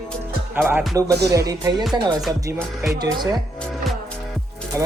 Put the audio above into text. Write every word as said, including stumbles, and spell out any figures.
હવે આટલું બધું રેડી થઈ જશે ને? હવે સબ્જીમાં કઈ જોઈશે? હવે.